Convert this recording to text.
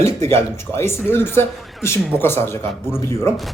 Özellikle geldim çünkü IS-7 ölürse işim boka saracak abi, bunu biliyorum.